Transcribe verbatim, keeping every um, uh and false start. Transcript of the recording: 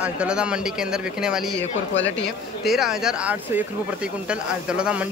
आज दलौदा मंडी के अंदर बिकने वाली एक और क्वालिटी है तेरह हज़ार आठ सौ एक रुपये प्रति क्विंटल आज दलौदा मंडी।